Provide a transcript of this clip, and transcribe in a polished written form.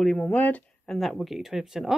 All in one word, and that will get you 20% off.